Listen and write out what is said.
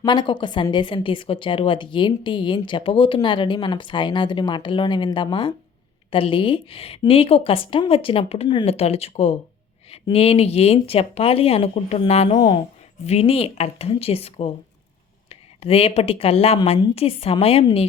మనకు ఒక సందేశం తీసుకొచ్చారు. అది ఏంటి, ఏం చెప్పబోతున్నారని మనం సాయినాథుని మాటల్లోనే విందామా? తల్లి, నీకు కష్టం వచ్చినప్పుడు నన్ను తలుచుకో. నేను ఏం చెప్పాలి అనుకుంటున్నానో విని అర్థం చేసుకో. రేపటి కల్లా మంచి సమయం నీ.